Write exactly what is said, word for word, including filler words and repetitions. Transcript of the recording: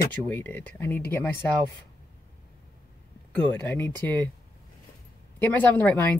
Situated. I need to get myself good. I need to get myself in the right mind.